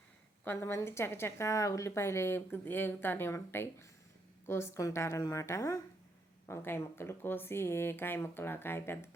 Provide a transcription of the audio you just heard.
కొంతమంది చకచక ఉల్లిపాయలు ఏగుతూనే ఉంటాయి, కోసుకుంటారనమాట. వంకాయ ముక్కలు కోసి కాయ ముక్కలు కాయ పెద్ద.